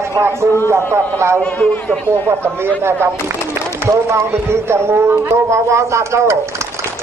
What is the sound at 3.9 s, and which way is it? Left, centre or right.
Speech, right.